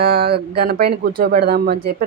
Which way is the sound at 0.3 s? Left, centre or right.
Right.